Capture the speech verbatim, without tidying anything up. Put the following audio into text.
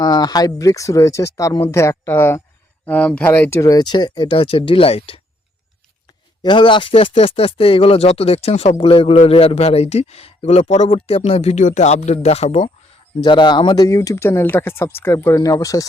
হাইব্রিক্স রয়েছে, তার মধ্যে একটা ভ্যারাইটি রয়েছে, এটা হচ্ছে ডিলাইট। এভাবে আস্তে আস্তে আস্তে আস্তে এগুলো যত দেখছেন সবগুলো এগুলো রেয়ার ভ্যারাইটি। এগুলো পরবর্তী আপনার ভিডিওতে আপডেট দেখাবো। যারা আমাদের ইউটিউব চ্যানেলটাকে সাবস্ক্রাইব করেনি অবশ্যই।